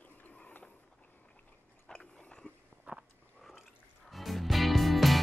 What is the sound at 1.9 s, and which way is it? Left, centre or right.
Dog, centre.